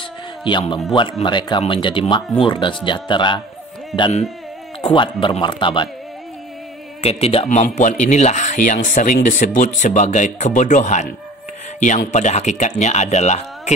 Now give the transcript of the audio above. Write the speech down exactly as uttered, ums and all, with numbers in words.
yang membuat mereka menjadi makmur dan sejahtera dan kuat bermartabat. Ketidakmampuan inilah yang sering disebut sebagai kebodohan, yang pada hakikatnya adalah.